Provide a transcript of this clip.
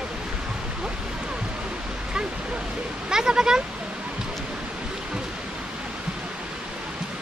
Come. Masaba, come.